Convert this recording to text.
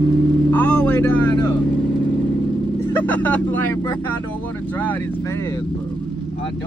All the way down up. Like, bro, I don't want to drive this fast, bro. I don't.